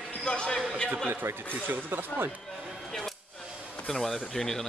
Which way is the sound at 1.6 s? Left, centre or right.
Right.